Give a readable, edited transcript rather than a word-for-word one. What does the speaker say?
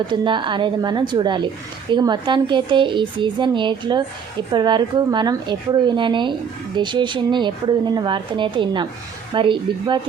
అవుతుందా అనేది మనం చూడాలి. ఇక మొత్తానికైతే ఈ సీజన్ 8లో ఇప్పటి వరకు మనం ఎప్పుడు వినని డెసిషన్ని, ఎప్పుడు వినని వార్తనైతే విన్నాం. మరి బిగ్ బాస్.